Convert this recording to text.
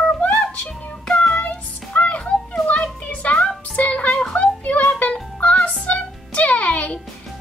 For watching, you guys. I hope you like these apps and I hope you have an awesome day.